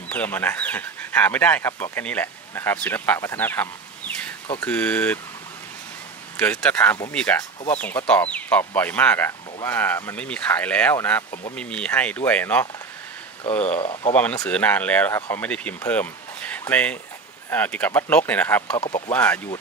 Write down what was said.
เพิ่มแล้วนะ หาไม่ได้ครับบอกแค่นี้แหละนะครับ ศิลปะวัฒนธรรม ก็คือ เดี๋ยวจะถามผมอีกอ่ะเพราะว่าผมก็ตอบบ่อยมากอ่ะบอกว่ามันไม่มีขายแล้วนะผมก็ไม่มีให้ด้วยเนาะ ก็เพราะว่ามันหนังสือนานแล้วครับเขาไม่ได้พิมพ์เพิ่ม ใน เกี่ยวกับวัดนกเนี่ยนะครับเขาก็บอกว่าอยู่